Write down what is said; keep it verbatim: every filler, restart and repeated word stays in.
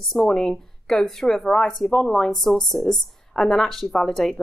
This morning, go through a variety of online sources and then actually validate them.